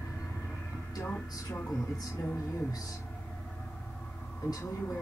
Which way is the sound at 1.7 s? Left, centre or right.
Centre.